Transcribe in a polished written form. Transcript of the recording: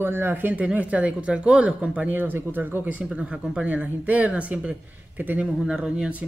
Con la gente nuestra de Cutral Có, los compañeros de Cutral Có que siempre nos acompañan en las internas, siempre que tenemos una reunión.